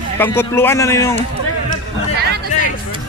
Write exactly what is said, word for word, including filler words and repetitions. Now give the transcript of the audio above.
Pangkutluan na ninyong.